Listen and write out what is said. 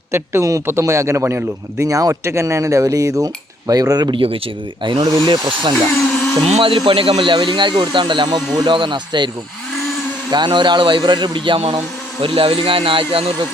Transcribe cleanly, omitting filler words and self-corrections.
38 39 ആക്കുന്ന പണിയുള്ളൂ. ഇത് ഞാൻ ഒറ്റയ്ക്ക് തന്നെയാണ് ലെവൽ ചെയ്തു വൈബ്രേറ്റർ പിടിക്കുകയൊക്കെ ചെയ്തത്. അതിനോട് വലിയ പ്രശ്നമില്ല. ചുമ്മാതിരി പണിയൊക്കെ നമ്മൾ ലെവലിങ്ങാർക്ക് കൊടുത്താണ്ടല്ലോ നമ്മൾ ഭൂലോകം നഷ്ടമായിരിക്കും. കാരണം ഒരാൾ വൈബ്രേറ്റർ പിടിക്കാൻ വേണം, ഒരു ലെവലിങ്ങാരൻ 1500 രൂപ.